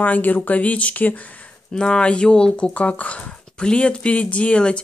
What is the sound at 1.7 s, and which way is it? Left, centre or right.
Speech, left.